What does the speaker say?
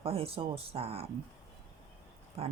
ก็ให้โซ่ 3